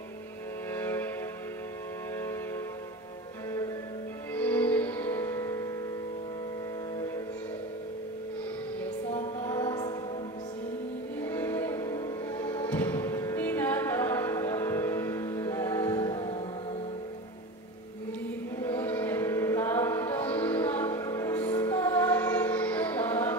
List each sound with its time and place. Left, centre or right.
0.7 s a sound: centre
4.3 s music: centre
9.4 s music: centre
11.2 s music: centre
18.6 s music: centre